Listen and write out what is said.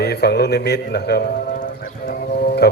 ฝังลูกนิมิตนะครับ